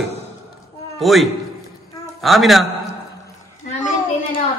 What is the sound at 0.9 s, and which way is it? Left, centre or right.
A man's voice, centre.